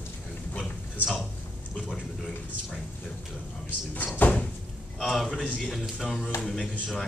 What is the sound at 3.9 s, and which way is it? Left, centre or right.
Speech, left.